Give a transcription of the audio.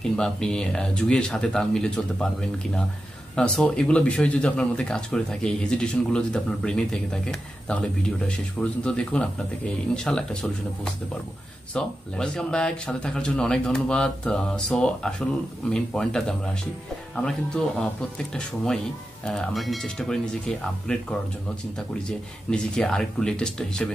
কিংবা আপনি যুগের সাথে তাল মিলে চলতে পারবেন কিনা। সো এগুলো বিষয় যদি আপনার মধ্যে কাজ করে থাকে, এই হেজিটেশনগুলো যদি আপনার ব্রেনে থেকে থাকে, তাহলে ভিডিওটা শেষ পর্যন্ত দেখুন, আপনাদেরকে ইনশাল্লাহ একটা সলিউশনে পৌঁছতে পারবো। So welcome back, সাথে থাকার জন্য অনেক ধন্যবাদ। সো আসল মেইন পয়েন্টটাতে আমরা আসি। আমরা কিন্তু প্রত্যেকটা সময়ই আমরা কিন্তু চেষ্টা করি নিজেকে আপগ্রেড করার জন্য, চিন্তা করি যে নিজেকে আরেকটু লেটেস্ট হিসেবে।